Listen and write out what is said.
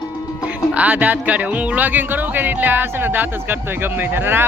આ દાંત કાઢે. હું વ્લોગિંગ કરું કે નહીં એટલે આ છે ને દાંત જ કાઢતો હોય ગમે ત્યારે. અને આ.